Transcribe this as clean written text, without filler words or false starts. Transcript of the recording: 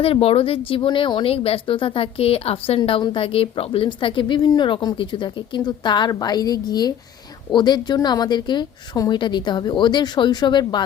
আমাদের বড়দের জীবনে অনেক ব্যস্ততা থাকে, ups and down থাকে, প্রবলেমস থাকে, বিভিন্ন রকম কিছু থাকে, কিন্তু তার বাইরে গিয়ে ওদের জন্য আমাদেরকে সময়টা দিতে হবে। ওদের শৈশবের।